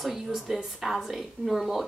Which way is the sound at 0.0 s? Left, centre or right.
Centre.